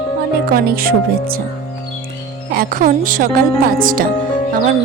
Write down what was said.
অনেক অনেক শুভেচ্ছা। এখন সকাল 5টা। আমার।